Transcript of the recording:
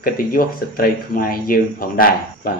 កិត្តិយសស្ត្រីខ្មែរយើងផងដែរបាទ។